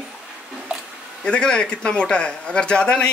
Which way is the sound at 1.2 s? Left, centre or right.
Centre.